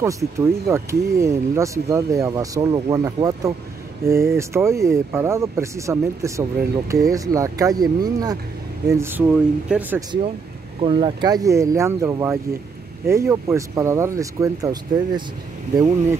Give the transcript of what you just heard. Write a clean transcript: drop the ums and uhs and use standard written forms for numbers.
Constituido aquí en la ciudad de Abasolo, Guanajuato. Estoy parado precisamente sobre lo que es la calle Mina en su intersección con la calle Leandro Valle. Ello pues para darles cuenta a ustedes de un hecho.